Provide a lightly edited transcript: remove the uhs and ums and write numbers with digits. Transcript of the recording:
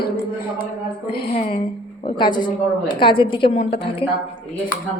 হ্যাঁ, ওই কাজের দিকে মনটা থাকে।